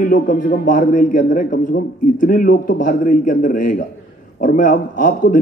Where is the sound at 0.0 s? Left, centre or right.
Left.